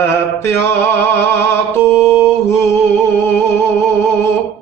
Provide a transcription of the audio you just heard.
Setya tuhu.